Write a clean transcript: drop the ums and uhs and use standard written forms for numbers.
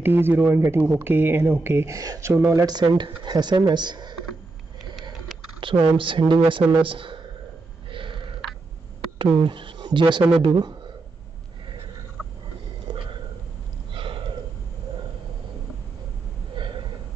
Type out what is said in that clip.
T0 and getting OK and OK. So now let's send SMS. So I am sending SMS to JSON.